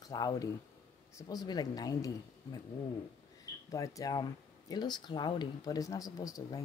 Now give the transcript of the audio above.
Cloudy. It's supposed to be like 90. I'm like, ooh. But it looks cloudy, but it's not supposed to rain.